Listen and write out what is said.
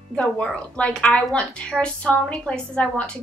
The world. Like, there are so many places I want to